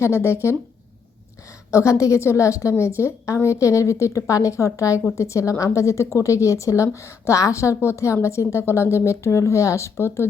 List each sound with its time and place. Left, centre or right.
0.0 s speech: left
1.7 s a woman's voice: left